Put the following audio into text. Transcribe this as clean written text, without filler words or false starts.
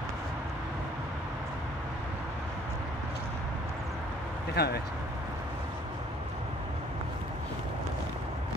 Déjame ver.